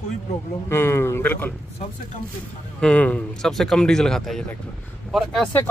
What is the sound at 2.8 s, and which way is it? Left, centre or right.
Speech, left.